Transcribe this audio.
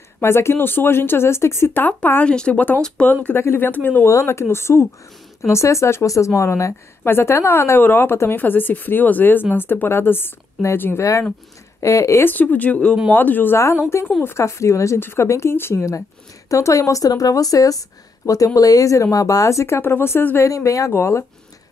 Mas aqui no sul a gente às vezes tem que se tapar, a gente tem que botar uns panos, que dá aquele vento minuano aqui no sul. Eu não sei a cidade que vocês moram, né? Mas até na Europa também faz esse frio, às vezes, nas temporadas, né, de inverno. Esse tipo de o modo de usar não tem como ficar frio, né? A gente fica bem quentinho, né? Então, tô aí mostrando pra vocês. Botei um blazer, uma básica, pra vocês verem bem a gola.